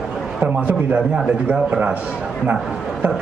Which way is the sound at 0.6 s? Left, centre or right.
Right.